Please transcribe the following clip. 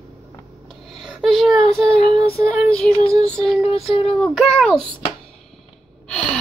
Girls!